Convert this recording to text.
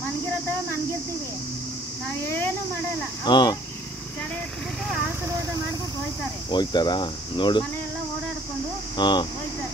ಮನ್ಗಿರತ್ತವ ಮನ್ಗಿರ್ತೀವಿ, ನಾವೇನು ಮಾಡಲ್ಲ. ಚಡೆ ಎತ್ಬಿಟ್ಟು ಆಶೀರ್ವಾದ ಮಾಡ್ಬಿಟ್ಟು ಹೋಯ್ತಾರೆ. ಹೋಗ್ತಾರಾ ನೋಡು, ಮನೆಯೆಲ್ಲ ಓಡಾಡ್ಕೊಂಡು ಹೋಯ್ತಾರೆ.